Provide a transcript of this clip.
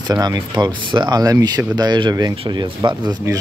Cenami w Polsce, ale mi się wydaje, że większość jest bardzo zbliżona.